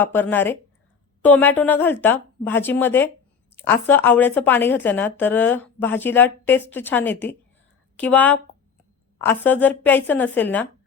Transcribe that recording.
वापरणार आहे. टोमॅटो न घालता भाजीमध्ये असं आवळ्याचं पाणी घातलं ना तर भाजीला टेस्ट छान येते, किंवा असं जर प्यायचं नसेल ना.